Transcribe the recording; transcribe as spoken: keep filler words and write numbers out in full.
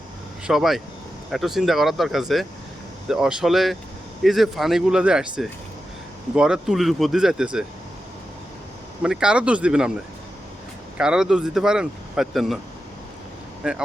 সবাই একটু চিন্তা করার দরকার আছে যে আসলে এই যে পানিগুলো যে আসছে ঘরের তুলির উপর দিয়ে যাইতেছে, মানে কারো দোষ দিবেন আপনি? কারোর দোষ দিতে পারেন? পারতেন না। হ্যাঁ।